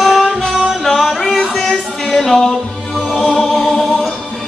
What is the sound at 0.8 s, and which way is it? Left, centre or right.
Music, centre.